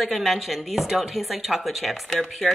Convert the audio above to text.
Like I mentioned, these don't taste like chocolate chips. They're pure